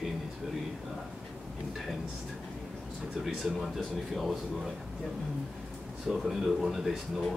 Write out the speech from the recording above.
Pain is very intense. It's a recent one, just only a few hours ago, right? Yep. So according to the owner, there is no